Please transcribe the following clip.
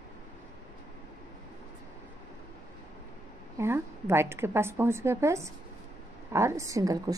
यहाँ वाइट के पास पहुंच गए फ्रेंड्स और सिंगल क्रोशिया।